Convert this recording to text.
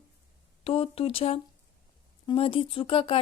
तो तुझ्या मध्ये चुका.